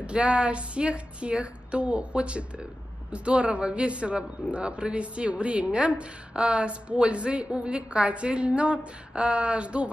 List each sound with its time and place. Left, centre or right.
0.0 s a man's voice: right